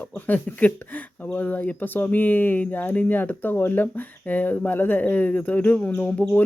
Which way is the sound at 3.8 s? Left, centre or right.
Left.